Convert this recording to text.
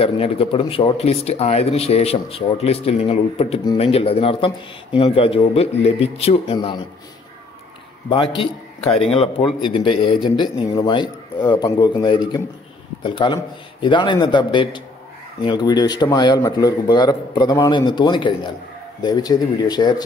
തിരഞ്ഞെടുക്കപ്പെടും. Short list ആയതിനു ശേഷം short ലിസ്റ്റിൽ നിങ്ങൾ ഉൾപ്പെട്ടിട്ടുണ്ടെങ്കിൽ അതിനർത്ഥം നിങ്ങൾക്ക് ആ ജോബ് ലഭിച്ചു എന്നാണ്. ബാക്കി കാര്യങ്ങൾ അപ്പോൾ ഇതിന്റെ ഏജൻറ്റ് നിങ്ങളുമായി പങ്കുവെക്കുന്നതായിരിക്കും. തൽക്കാലം ഇതാണ് ഇന്നത്തെ അപ്ഡേറ്റ്. നിങ്ങൾക്ക് വീഡിയോ ഇഷ്ടമായാൽ, മറ്റുള്ളവർക്ക് ഉപകാരപ്രദമാണ് എന്ന് തോന്നിക്കഴിഞ്ഞാൽ ദയവ് ചെയ്ത് വീഡിയോ ഷെയർ.